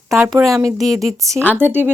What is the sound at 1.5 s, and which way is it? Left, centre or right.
Speech, right.